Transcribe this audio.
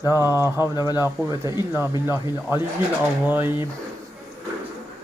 La havle ve la kuvvete illa billahil aliyyil azim.